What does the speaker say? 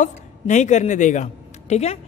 नहीं करने देगा, ठीक है।